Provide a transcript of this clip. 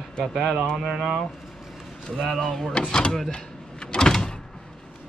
Got that on there now, so that all works good.